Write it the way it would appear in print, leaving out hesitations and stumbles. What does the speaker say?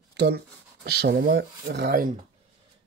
Dann schauen wir mal rein.